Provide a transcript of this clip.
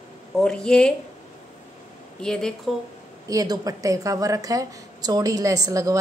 और ये देखो, ये दुपट्टे का वर्क है, चौड़ी लेस लगवा।